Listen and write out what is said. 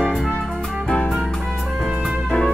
(no speech)